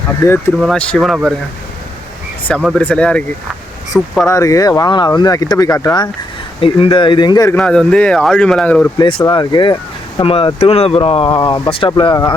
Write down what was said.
அப்படியே திரும்பினா சிவனை பாருங்கள், செம்ம பெரிய சிலையாக இருக்குது, சூப்பராக இருக்குது. வாங்க நான் வந்து நான் கிட்ட போய் காட்டுறேன். இது எங்கே இருக்குன்னா அது வந்து ஆழிமலைங்கிற ஒரு பிளேஸில் தான் இருக்குது. நம்ம திருவனந்தபுரம் பஸ் ஸ்டாப்பில்.